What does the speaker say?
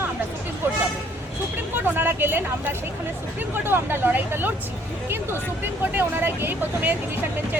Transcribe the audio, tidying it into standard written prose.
আমরা supreme court যাবো। Supreme court ওনারা গেলেন, আমরা সেইখানে সুপ্রিম কোর্টেও আমরা লড়াইটা লড়ছি। কিন্তু সুপ্রিম কোর্টে ওনারা গিয়েই প্রথমে ডিভিশন বেঞ্চে।